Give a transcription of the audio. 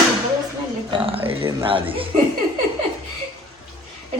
അതിലെന്നാ മതി.